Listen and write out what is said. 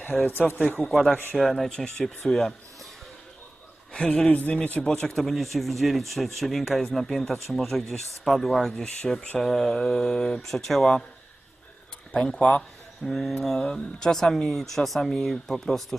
Co w tych układach się najczęściej psuje? Jeżeli już zdejmiecie boczek, to będziecie widzieli, czy linka jest napięta, czy może gdzieś spadła, gdzieś się przecięła, pękła. Czasami po prostu.